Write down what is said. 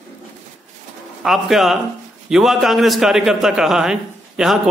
आपका युवा कांग्रेस कार्यकर्ता कहाँ है? यहाँ।